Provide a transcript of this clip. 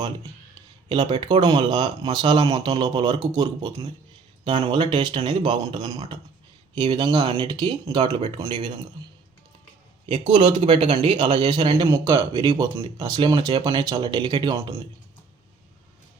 ఇలా పెట్టుకోవడం వల్ల మసాలా మొత్తం లోపల వరకు కూరుకుపోతుంది. దానివల్ల టేస్ట్ అనేది బాగుంటుంది అన్నమాట. ఈ విధంగా అన్నిటికీ ఘాట్లు పెట్టుకోండి. ఈ విధంగా ఎక్కువ లోతుకు పెట్టకండి, అలా చేశారంటే ముక్క విరిగిపోతుంది. అసలే మన చేప అనేది చాలా డెలికేట్గా ఉంటుంది.